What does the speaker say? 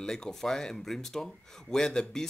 Lake of fire and brimstone, where the beast